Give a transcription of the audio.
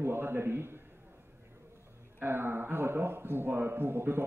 Au haras de l'Abbaye. Un record pour d'autant.